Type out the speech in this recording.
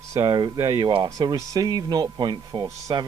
So there you are. So receive 0.47.